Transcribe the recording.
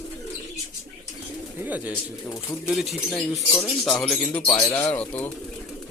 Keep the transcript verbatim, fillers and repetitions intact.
ঠিক আছে? ওষুধ যদি ঠিক না ইউজ করেন, তাহলে কিন্তু পায়রার অত।